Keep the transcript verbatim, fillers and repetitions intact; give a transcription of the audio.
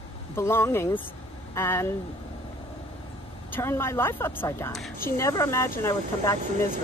Belongings and turned my life upside down. She never imagined I would come back from Israel.